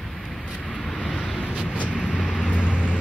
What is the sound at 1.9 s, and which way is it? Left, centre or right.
Vehicle, left.